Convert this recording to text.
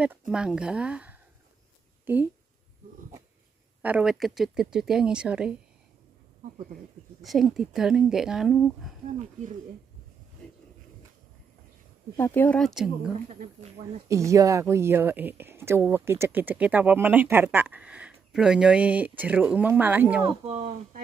Wit mangga ki karo wit kecut-kecut ya ngisore. Apa to itu? Sing didol ning nggek nganu. Anu kiri eh. Tapi ora jenggo. Iya, aku iya cuwek ceki-ceki apa meneh bar tak blonyoi jeruk emang malah nyow. Apa?